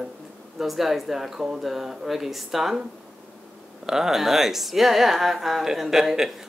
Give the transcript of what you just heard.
Those guys, they are called Reggaestan. Ah, nice. Yeah, and I.